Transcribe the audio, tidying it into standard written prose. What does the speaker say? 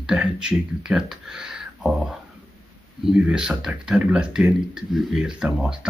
Tehetségüket a művészetek területén, itt értem a